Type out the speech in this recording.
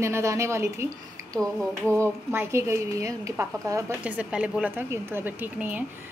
ननद आने वाली थी तो वो मायके गई हुई है, उनके पापा का जैसे पहले बोला था कि उनका तबीयत ठीक नहीं है।